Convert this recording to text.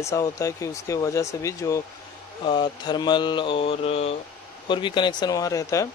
ऐसा होता है कि उसके वजह से भी जो थर्मल और भी कनेक्शन वहाँ रहता है।